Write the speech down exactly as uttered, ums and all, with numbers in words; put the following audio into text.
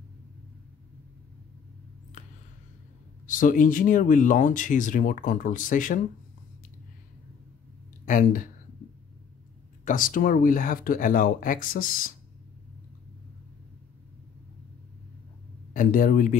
So engineer will launch his remote control session and customer will have to allow access, and there will be